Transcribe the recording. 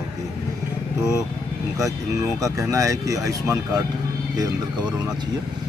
होती है। तो इन लोगों का कहना है कि आयुष्मान कार्ड के अंदर कवर होना चाहिए।